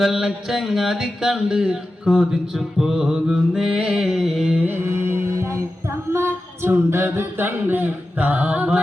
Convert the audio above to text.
കൊല്ലം ചങ്ങാതി കണ്ട് കൊതിച്ചു പോകുന്നേ. തത്തമ്മ ചുണ്ടത് കണ്ട്.